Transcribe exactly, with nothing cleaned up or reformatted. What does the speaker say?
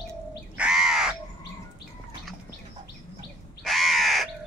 (no speech)